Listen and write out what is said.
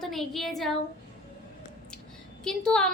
এগিয়ে যাও। কিন্তু।